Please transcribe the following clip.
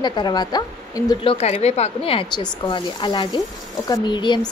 తర్వాత ఇందులో కరివేపాకుని యాడ్ చేసుకోవాలి. అలాగే ఒక మీడియం